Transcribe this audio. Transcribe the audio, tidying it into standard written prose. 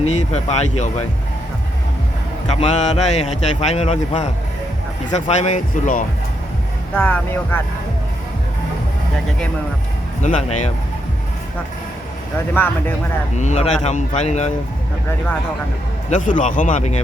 นี้ปลายเหี่ยวไป กลับมาได้หายใจไฟต์ไหม115อีกสักไฟต์ไหมสุดหล่อ ถ้ามีโอกาส อยากจะแก้มือครับ น้ำหนักไหนครับ ครับ115เหมือนเดิมก็ได้ เราได้ทำไฟต์หนึ่งแล้วใช่ไหม ครับ115เท่ากันครับ แล้วสุดหล่อเขามาเป็นไง